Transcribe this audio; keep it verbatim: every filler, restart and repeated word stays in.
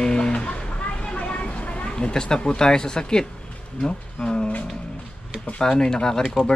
Ligtas na po tayo sa sakit, no? Uh, kahit paano ay nakaka-recover.